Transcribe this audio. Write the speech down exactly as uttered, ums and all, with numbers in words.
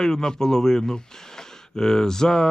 Наполовину. Е, За.